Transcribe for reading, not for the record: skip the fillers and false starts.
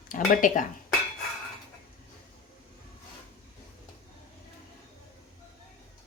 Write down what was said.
આ બટેકા.